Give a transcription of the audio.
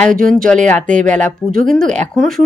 আয়োজন চলে রাতের বেলা। পুজো কিন্তু এখনো শুরু।